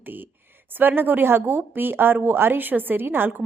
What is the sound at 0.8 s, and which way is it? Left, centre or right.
Speech, right.